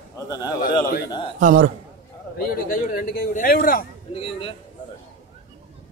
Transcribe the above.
ஆ மாறு. கைவிடு, கைவிடு, ரெண்டு கை விடு. கை விடுறா. ரெண்டு கை விடு.